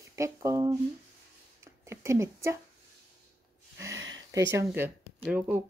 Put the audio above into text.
빼꼼 득템했죠? 배션금 요거.